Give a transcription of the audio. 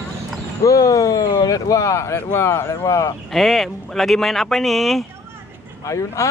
Wow, lihat wak, lihat wak, lihat wak. Lagi main apa ini? Ayun.